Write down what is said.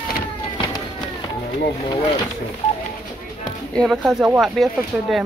And I love my work, so. Yeah, because I walk barefoot with them.